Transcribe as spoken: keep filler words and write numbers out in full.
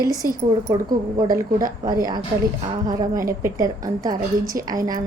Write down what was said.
తెలిసి కొడుకు కోడలు కూడా వారి ఆకలి ఆహారం ఆయన పెట్టారు. అంతా అరగించి ఆయన.